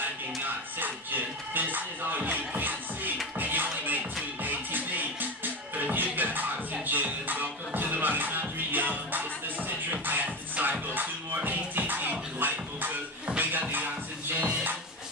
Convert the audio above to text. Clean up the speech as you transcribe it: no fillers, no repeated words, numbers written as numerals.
Lacking oxygen, this is all you can see, and you only make 2 ATP. But if you've got oxygen, welcome to the mitochondria. It's the citric acid cycle, 2 more ATP, and light will goes. We got the oxygen.